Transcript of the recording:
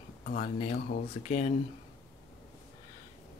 A lot of nail holes again.